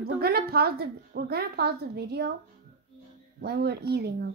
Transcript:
We're gonna pause the video when we're eating.